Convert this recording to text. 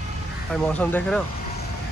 भाई मौसम देख रहे हो।